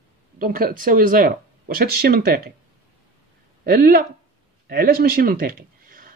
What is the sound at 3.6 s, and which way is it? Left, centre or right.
Speech, right.